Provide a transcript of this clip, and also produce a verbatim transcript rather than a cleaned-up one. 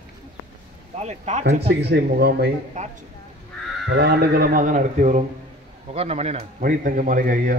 கண் சிகிச்சை முகாமை பல ஆண்டுகாலமாக நடத்தி வரும் மணி தங்க மாளிகை ஐயா.